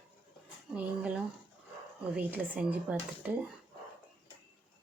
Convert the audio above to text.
நீங்களும் உங்கள் வீட்டில் செஞ்சு பார்த்துட்டு.